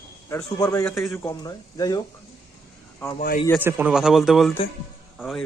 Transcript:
একটা সুপার বাইকের থেকে কিছু কম নয়। যাই হোক, আমার মা এগিয়ে যাচ্ছে ফোনে কথা বলতে বলতে। আমাকে।